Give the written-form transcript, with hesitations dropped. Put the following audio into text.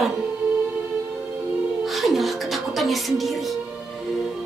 Hanyalah ketakutannya sendiri.